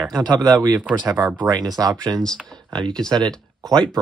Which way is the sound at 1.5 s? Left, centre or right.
Right.